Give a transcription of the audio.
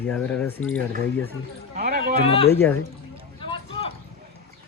આવે રસી અડધાઈ ગયા છે, જમવા બે ગયા છે.